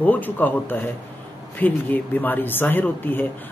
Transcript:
हो चुका होता है, फिर ये बीमारी ज़ाहिर होती है।